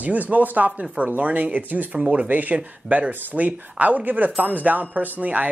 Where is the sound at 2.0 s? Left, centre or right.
Right.